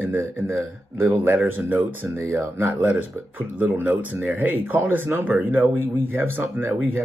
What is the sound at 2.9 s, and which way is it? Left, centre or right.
Speech, right.